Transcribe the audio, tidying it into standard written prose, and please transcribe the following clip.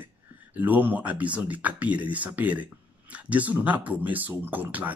L'uomo ha bisogno di capire, di sapere. Gesù non ha promesso un contratto.